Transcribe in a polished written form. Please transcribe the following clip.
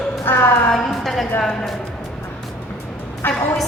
Yung talaga, I'm always